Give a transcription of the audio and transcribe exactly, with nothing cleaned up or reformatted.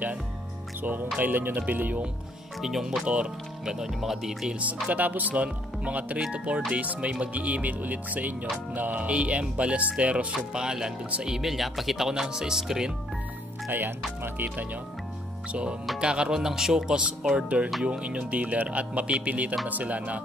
Yan. So kung kailan nyo nabili yung inyong motor, ganon yung mga details. Katapos nun, mga three to four days, may mag-i-email ulit sa inyo na A M Ballesteros yung pangalan dun sa email niya. Pakita ko na lang sa screen. Ayan, makita nyo. So magkakaroon ng show cause order yung inyong dealer at mapipilitan na sila na